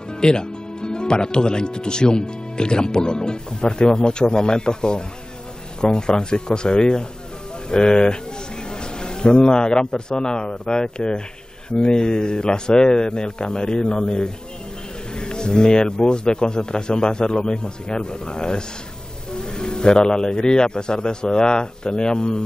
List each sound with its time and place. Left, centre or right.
0.1 s a man's voice: left